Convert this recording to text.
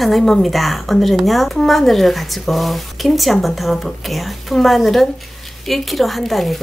상의모입니다. 오늘은요, 풋마늘을 가지고 김치 한번 담아 볼게요. 풋마늘은 1kg 한 단이고요.